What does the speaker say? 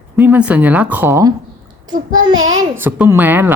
นี่มันสัญลักษณ์ของ ซูเปอร์แมน ซูเปอร์แมนเหรอ